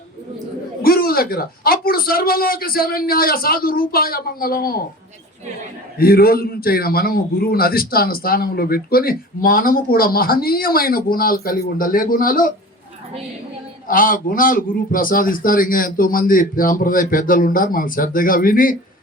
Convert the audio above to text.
గురువు దగ్గర. అప్పుడు సర్వలోక శరణ్యాయ సాధు రూపాయ మంగళము. ఈ రోజు నుంచి అయినా మనము గురువుని అధిష్టాన స్థానంలో పెట్టుకొని మనము కూడా మహనీయమైన గుణాలు కలిగి ఉండాలి. ఏ గుణాలు? ఆ గుణాలు గురువు ప్రసాదిస్తారు. ఇంకా ఎంతో మంది సాంప్రదాయ పెద్దలు ఉన్నారు. మనం శ్రద్ధగా విని.